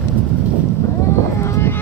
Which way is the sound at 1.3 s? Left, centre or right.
Left.